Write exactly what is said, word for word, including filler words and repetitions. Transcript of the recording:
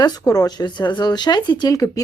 Скорочується, залишається тільки.